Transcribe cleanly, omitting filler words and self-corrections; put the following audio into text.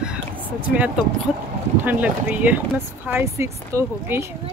सच में आज तो बहुत ठंड लग रही है, बस 5-6 तो हो गई।